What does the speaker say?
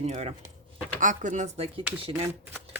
Aklınızdaki kişinin.